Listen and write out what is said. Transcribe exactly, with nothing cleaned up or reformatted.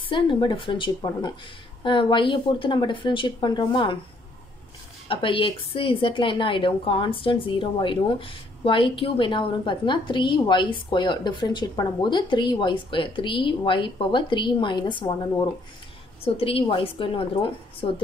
நம்ம டிஃப்ரென்ஷியேட் பண்ணணும். ஒய்யை பொறுத்து நம்ம டிஃப்ரென்ஷியேட் பண்ணுறோமா? அப்போ எக்ஸு இசட்லாம் என்ன ஆகிடும்? கான்ஸ்டன்ட் ஜீரோ ஆகிடும். ஒய் கியூப் என்ன வரும்னு பார்த்தீங்கன்னா three Y square. Differentiate பண்ணும்போது three y square, three y power three minus ஒன்னு வரும். So three Y ஸ்கொயர்னு வந்துடும். ஸோ.